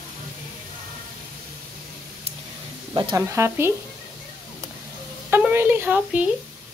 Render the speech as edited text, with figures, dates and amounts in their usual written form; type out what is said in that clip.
But I'm happy. I'm really happy.